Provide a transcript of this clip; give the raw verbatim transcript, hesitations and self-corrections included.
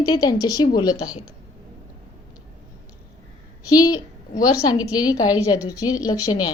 ते त्यांच्याशी बोलत आहेत. ही वर सांगितलेली काळी जादूची लक्षणे आहेत.